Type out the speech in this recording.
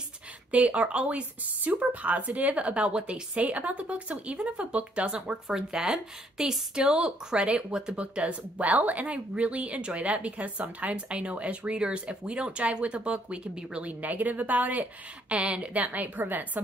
They are always super positive about what they say about the book. So even if a book doesn't work for them, they still credit what the book does well. And I really enjoy that because sometimes I know as readers, if we don't jive with a book, we can be really negative about it, and that might prevent some